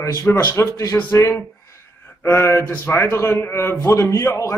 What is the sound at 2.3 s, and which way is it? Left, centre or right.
A man's voice, left.